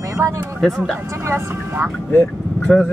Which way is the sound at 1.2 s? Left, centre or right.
Right.